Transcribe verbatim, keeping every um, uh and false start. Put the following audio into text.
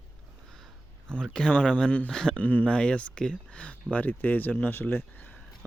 আমার ক্যামেরাম্যান নাই আজকে বাড়িতে, এই জন্য আসলে।